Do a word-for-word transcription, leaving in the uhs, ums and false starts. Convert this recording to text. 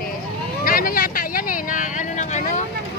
Na ano yata yan eh, na ano ng ano?